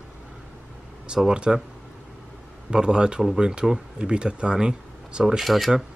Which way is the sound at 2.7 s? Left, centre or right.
Centre.